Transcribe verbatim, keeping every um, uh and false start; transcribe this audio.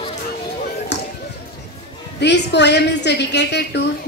This poem is dedicated to.